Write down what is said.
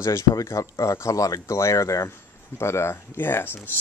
You probably caught a lot of glare there. But yeah, so.